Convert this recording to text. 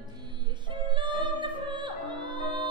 Die ich lang für